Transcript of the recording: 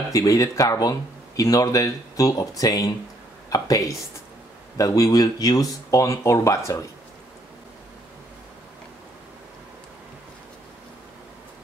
Activated carbon in order to obtain a paste that we will use on our battery.